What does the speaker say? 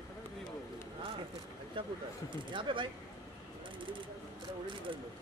हाँ, अच्छा फोटो है। यहाँ पे भाई।